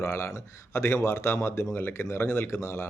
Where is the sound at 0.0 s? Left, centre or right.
Left.